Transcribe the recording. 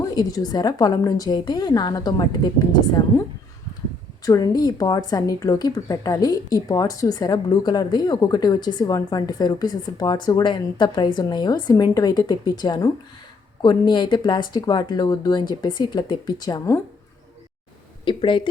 ఇది చూసారా, పొలం నుంచి అయితే నాన్నతో మట్టి తెప్పించేసాము. చూడండి, ఈ పాట్స్ అన్నిటిలోకి ఇప్పుడు పెట్టాలి. ఈ పాట్స్ చూసారా, బ్లూ కలర్ది ఒక్కొక్కటి వచ్చేసి 125 రూపీస్. అసలు పాట్స్ కూడా ఎంత ప్రైస్ ఉన్నాయో. సిమెంట్ అయితే తెప్పించాను, కొన్ని అయితే ప్లాస్టిక్ వాటిలో వద్దు అని చెప్పేసి ఇట్లా తెప్పించాము. ఇప్పుడైతే.